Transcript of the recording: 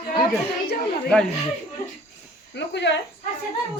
नको जाय.